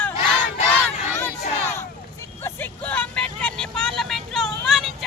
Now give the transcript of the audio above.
సిగ్గు సిగ్గు, అంబేద్కర్ ని పార్లమెంట్ లో.